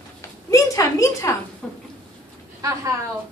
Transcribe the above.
Nintam, nintam. Ahaaw.